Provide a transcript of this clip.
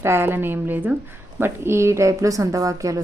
రాయాలని ఏం లేదు. బట్ ఈ టైప్లో సొంత వాక్యాలు.